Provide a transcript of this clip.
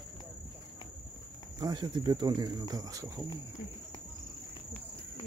აი ესეთი ბეტონია იმან დაასხა ხო?